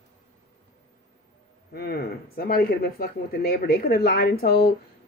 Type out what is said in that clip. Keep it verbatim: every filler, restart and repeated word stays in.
Hmm. Somebody could have been fucking with the neighbor. They could have lied and told.